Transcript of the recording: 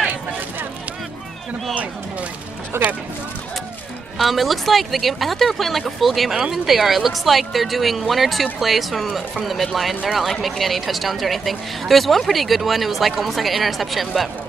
It's gonna blow away, it's gonna blow away. Okay. It looks like the game, I thought they were playing like a full game. I don't think they are. It looks like they're doing one or two plays from the midline. They're not like making any touchdowns or anything. There's one pretty good one. It was like almost like an interception, but.